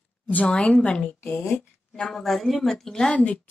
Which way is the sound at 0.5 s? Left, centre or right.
Centre.